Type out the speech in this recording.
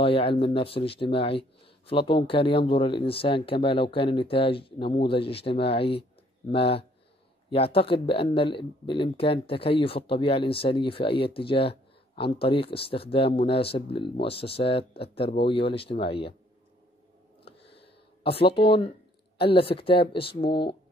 علم النفس الاجتماعي. أفلاطون كان ينظر للإنسان كما لو كان نتاج نموذج اجتماعي ما، يعتقد بأن بالإمكان تكيف الطبيعة الإنسانية في أي اتجاه عن طريق استخدام مناسب للمؤسسات التربوية والاجتماعية. أفلاطون ألف كتاب اسمه.